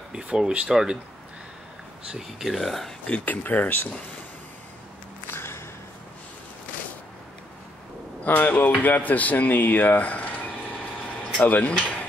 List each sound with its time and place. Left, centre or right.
0.1 s speech: centre
2.4 s speech: centre
3.1 s speech: left
5.2 s a sound: left
8.2 s speech: left
11.4 s speech: left